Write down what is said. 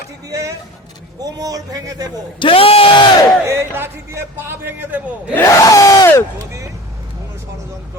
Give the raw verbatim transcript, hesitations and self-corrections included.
লাঠি দিয়ে কোমর ভেঙে দেব, এই লাঠি দিয়ে পা ভেঙে দেব যদি কোনো ষড়যন্ত্র।